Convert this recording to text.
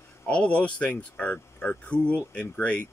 All those things are cool and great.